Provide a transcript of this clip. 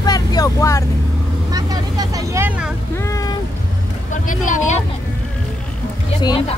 Perdió, guarde. Más que ahorita se llena. ¿Por qué día viernes? Sí.